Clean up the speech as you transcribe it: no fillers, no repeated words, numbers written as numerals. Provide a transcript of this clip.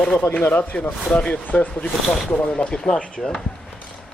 Pani narrację na sprawie C 119 łamane na 15.